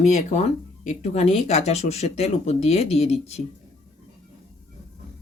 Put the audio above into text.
আমি এখন একটুখানি কাঁচা সর্ষের তেল উপর দিয়ে দিয়ে দিচ্ছি।